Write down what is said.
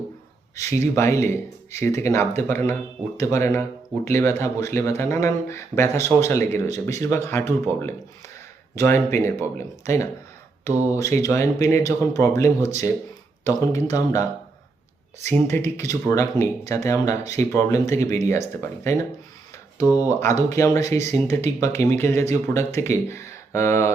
সিঁড়ি বাইলে সিঁড়ি থেকে নামতে পারে না, উঠতে পারে না, উঠলে ব্যথা, বসলে ব্যথা, নানান ব্যথার সমস্যা লেগে রয়েছে। বেশিরভাগ হাঁটুর প্রবলেম, জয়েন্ট পেনের প্রবলেম, তাই না? তো সেই জয়েন্ট পেনের যখন প্রবলেম হচ্ছে তখন কিন্তু আমরা সিনথেটিক কিছু প্রোডাক্ট নিই, যাতে আমরা সেই প্রবলেম থেকে বেরিয়ে আসতে পারি, তাই না? তো আদৌ কি আমরা সেই সিনথেটিক বা কেমিক্যাল জাতীয় প্রোডাক্ট থেকে